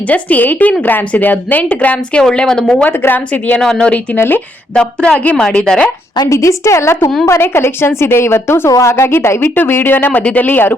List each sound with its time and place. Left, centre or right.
0.1 s speech: left
2.3 s a woman's voice: centre
2.8 s speech: left
3.6 s a woman's voice: centre
4.2 s a woman's voice: left
4.7 s a woman's voice: centre
6.3 s a woman's voice: left
7.4 s a woman's voice: left